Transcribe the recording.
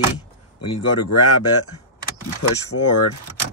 When you go to grab it, you push forward.